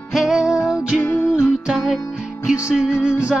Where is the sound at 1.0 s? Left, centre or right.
Left.